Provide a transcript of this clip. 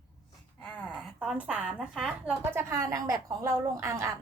ตอน 3 นะคะ เราก็จะพานางแบบของเราลงอ่างอาบ